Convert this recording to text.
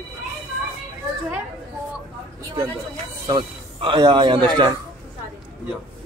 वो जो है वो ये वाला जो है। समझ, I understand. Yeah.